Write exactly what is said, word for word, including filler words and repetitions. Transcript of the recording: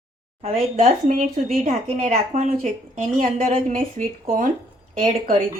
હવે દસ મિનિટ સુધી ઢાંકીને રાખવાનું છે. એની અંદર જ મેં sweet corn add કરી દીધું.